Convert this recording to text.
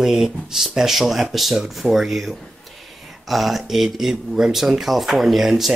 Special episode for you. I'm in Southern California, in San